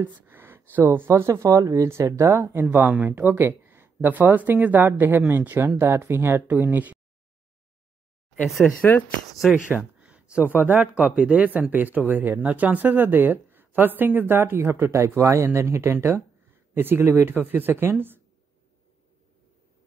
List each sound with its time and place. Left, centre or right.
0.0 s speech: right
8.5 s speech: centre
9.7 s speech: centre; by 18.2 s right